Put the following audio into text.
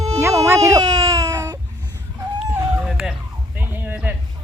ยับออกมาพี่ลูก เต้นเต้นเต้น.